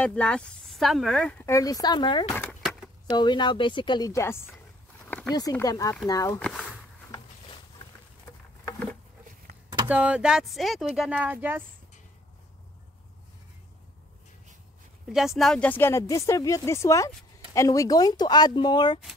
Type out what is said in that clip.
Last summer, early summer. So we're now basically just using them up now. So that's it. We're gonna just gonna distribute this one, and we're going to add more.